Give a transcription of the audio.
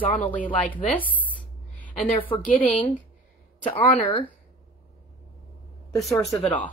Horizontally like this, and they're forgetting to honor the source of it all.